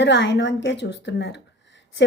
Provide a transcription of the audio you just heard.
ఆయన వంకే చూస్తున్నారు.